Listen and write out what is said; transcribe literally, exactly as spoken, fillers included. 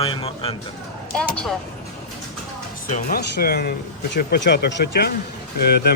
Маємо Enter. Enter. Все, наш е, початок шиття, е, де.